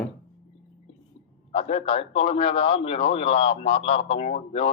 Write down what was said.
అదే క్రైస్తవుల మీద మీరు ఇలా మాట్లాడతాము, దేవుడు.